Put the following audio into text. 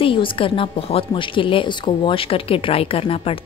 Use करना बहुत मुश्किल है, उसको वॉश करके ड्राई करना पड़ता।